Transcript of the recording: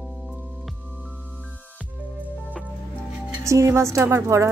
চিংড়ি মাছটা আমার ভরা।